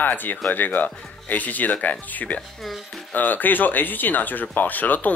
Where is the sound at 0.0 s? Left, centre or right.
Left.